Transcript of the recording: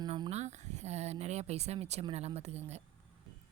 பண்ணோம்னா நிறையா பைசா மிச்சம் பண்ணலாம் பார்த்துக்கோங்க.